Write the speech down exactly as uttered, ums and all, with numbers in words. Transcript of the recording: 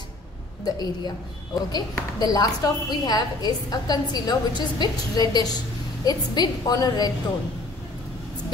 The area. Okay, the last of we have is a concealer which is bit reddish. It's bit on a red tone. It's